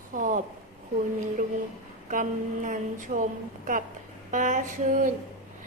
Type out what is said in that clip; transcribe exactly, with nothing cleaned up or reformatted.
ขอบคุณลุงกำนันชมกับป้าชื่น